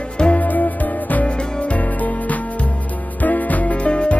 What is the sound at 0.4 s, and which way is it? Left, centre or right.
Music, left.